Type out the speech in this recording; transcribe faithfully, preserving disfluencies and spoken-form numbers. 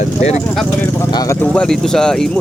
Very nakakatuwa dito sa Imus.